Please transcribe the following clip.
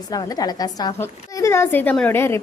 வந்து டெலிகாஸ்ட் ஆகும். இதுதான் ஜீ தமிழோடைய.